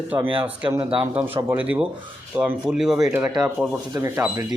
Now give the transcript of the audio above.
তো আমি আজকে আপনার দাম টাম সব বলে দিব। তো আমি ফুললিভাবে এটার একটা পরবর্তীতে আমি একটা আপডেট দিব।